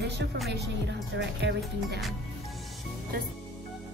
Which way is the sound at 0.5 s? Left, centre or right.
Right.